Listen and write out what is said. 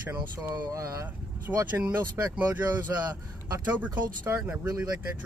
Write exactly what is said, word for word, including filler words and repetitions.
Channel. So uh, I was watching Milspec Mojo's uh, October cold start, and I really like that.